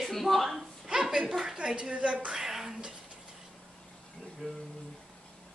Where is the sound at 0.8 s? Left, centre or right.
Centre.